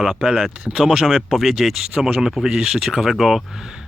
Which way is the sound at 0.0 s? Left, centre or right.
Right.